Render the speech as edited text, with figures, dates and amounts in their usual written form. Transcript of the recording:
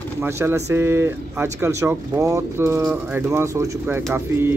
माशाल्लाह से आजकल शौक़ बहुत एडवांस हो चुका है, काफ़ी।